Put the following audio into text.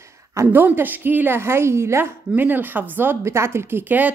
عندهم تشكيلة هايلة من الحافظات بتاعت الكيكات.